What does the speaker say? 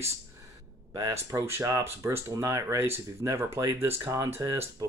Bass Pro Shops Bristol Night Race. If you've never played this contest